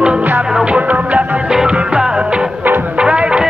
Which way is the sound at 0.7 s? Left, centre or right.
Right.